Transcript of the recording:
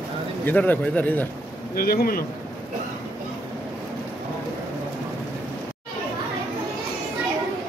इधर देखो, इधर इधर इधर देखो मन्नू।